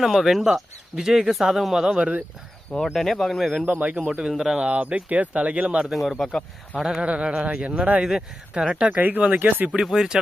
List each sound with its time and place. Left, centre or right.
0.0 s speech: centre
2.0 s speech: right
2.8 s speech: centre
3.7 s speech: right
4.0 s speech: centre
4.6 s speech: right
5.8 s speech: centre
7.0 s speech: right
9.4 s speech: right
9.8 s speech: centre